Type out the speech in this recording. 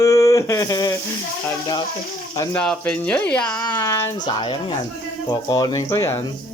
Hanapin nyo yan. Sayang yan. Kukunin ko yan.